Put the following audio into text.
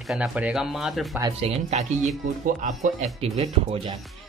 करना पड़ेगा मात्र 5 सेकेंड, ताकि ये कोड को आपको एक्टिवेट हो जाए।